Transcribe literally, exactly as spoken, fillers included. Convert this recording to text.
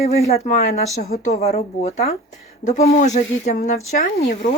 Вигляд має наша готова робота. Допоможе дітям в навчанні, в